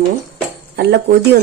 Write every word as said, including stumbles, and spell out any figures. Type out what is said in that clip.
நல்லா கொதி.